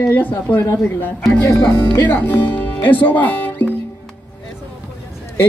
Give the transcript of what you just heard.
Ella se va a poder arreglar. Aquí está, mira, eso va.